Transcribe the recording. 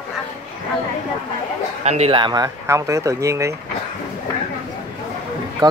Anh đi làm hả? Không, tự nhiên đi. Có.